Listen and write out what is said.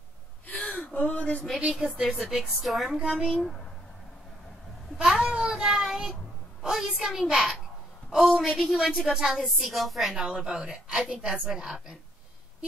Oh, there's maybe because there's a big storm coming. Bye, little guy. Oh, he's coming back. Oh, maybe he went to go tell his seagull friend all about it. I think that's what happened.